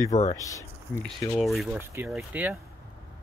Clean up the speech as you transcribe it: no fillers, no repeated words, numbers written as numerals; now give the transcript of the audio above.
Reverse. You can see a little reverse gear right there.